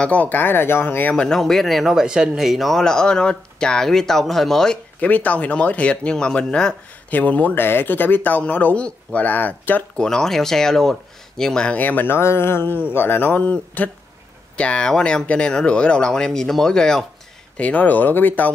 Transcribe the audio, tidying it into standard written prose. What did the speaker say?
Có một cái là do thằng em mình nó không biết anh em, nó vệ sinh thì nó lỡ nó chà cái pít tông nó hơi mới. Cái pít tông thì nó mới thiệt, nhưng mà mình á thì mình muốn để cái trái pít tông nó đúng gọi là chất của nó theo xe luôn. Nhưng mà thằng em mình nó gọi là nó thích chà quá anh em, cho nên nó rửa cái đầu lòng anh em nhìn nó mới ghê không. Thì nó rửa luôn cái pít tông.